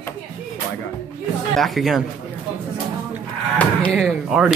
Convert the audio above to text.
Back again. Yeah. Already.